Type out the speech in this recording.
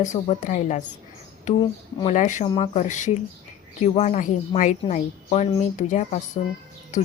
सोबत राहिलास. तू मला क्षमा करशील किंवा नाही माहीत नाही, पण मी तुझ्यापासून.